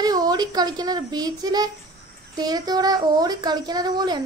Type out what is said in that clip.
ഓടിക്കളിക്കുന്നത് ബീച്ചിലെ തീരത്തൂടെ ഓടിക്കളിക്കുന്നത് പോലെയുണ്ട്.